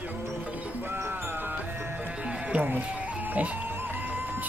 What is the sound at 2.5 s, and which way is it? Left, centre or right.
Speech, right.